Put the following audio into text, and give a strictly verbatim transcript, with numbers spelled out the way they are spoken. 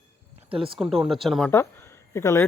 తెలుసుకుంటూ ఉండొచ్చు అనమాట. ఇక లేట్.